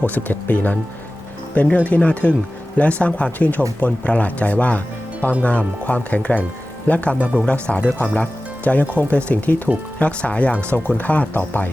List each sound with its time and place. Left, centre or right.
0.0 s speech: left
7.2 s speech: right
7.4 s speech: left